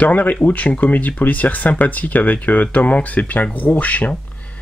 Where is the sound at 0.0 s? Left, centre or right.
Left.